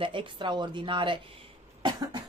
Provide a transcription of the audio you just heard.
Extraordinare.